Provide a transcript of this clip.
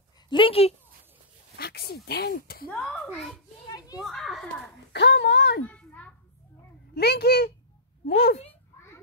Linky! Accident! No! Come on! Linky! Move!